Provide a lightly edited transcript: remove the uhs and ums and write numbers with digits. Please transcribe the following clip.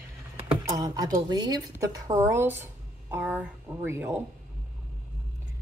I believe the pearls are real.